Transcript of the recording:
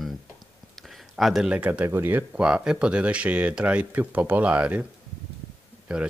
Ha delle categorie qua e potete scegliere tra i più popolari. E ora.